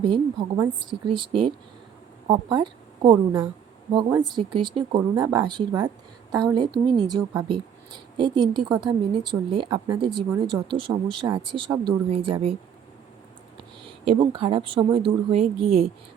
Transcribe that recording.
ভগবান শ্রীকৃষ্ণের অপার করুণা, ভগবান শ্রীকৃষ্ণের করুণা বা আশীর্বাদ তাহলে তুমি নিজেও পাবে। এই তিনটি কথা মেনে চললে আপনাদের জীবনে যত সমস্যা আছে সব দূর হয়ে যাবে এবং খারাপ সময় দূর হয়ে গিয়ে।